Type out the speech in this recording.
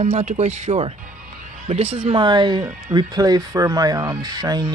I'm not quite sure. But this is my replay for my shiny.